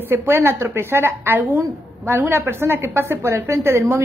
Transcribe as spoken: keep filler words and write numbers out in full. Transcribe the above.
Se pueden atropellar a algún, alguna persona que pase por el frente del móvil.